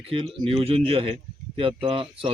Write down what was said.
देखील नियोजन जे आहे ते आता चालू.